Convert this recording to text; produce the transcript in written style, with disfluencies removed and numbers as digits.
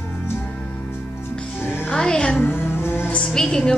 I am speaking of.